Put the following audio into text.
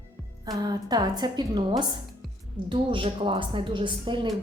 Таця, піднос. Дуже класний, дуже стильний.